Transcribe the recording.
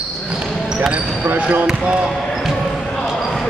Gotta have the pressure on the ball.